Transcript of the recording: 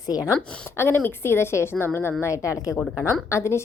ചെയ്യണം. അങ്ങനെ മിക്സ് ചെയ്ത ശേഷം നമ്മൾ നന്നായിട്ട് ഇളക്കി കൊടുക്കണം. അതിന്.